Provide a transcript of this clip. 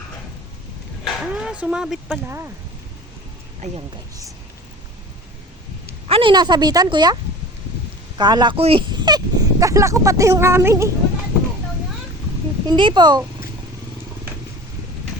Ah, sumabit pala. Ayan guys. Ano yung nasabitan, kuya? Kala ko eh. Kala ko pati yung amin eh. Hindi po.